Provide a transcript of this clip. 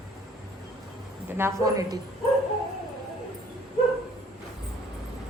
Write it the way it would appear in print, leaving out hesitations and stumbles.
నా ఫోన్ ఇటు.